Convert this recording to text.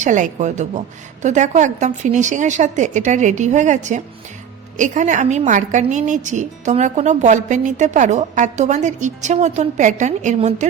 সেলাই করে দেবো। তো দেখো একদম ফিনিশিংয়ের সাথে এটা রেডি হয়ে গেছে। এখানে আমি মার্কার নিয়ে নিচ্ছি, তোমরা কোনো বল পেন নিতে পারো, আর তোমাদের ইচ্ছে মতন প্যাটার্ন এর মধ্যে।